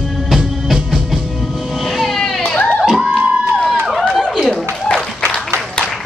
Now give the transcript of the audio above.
Thank you.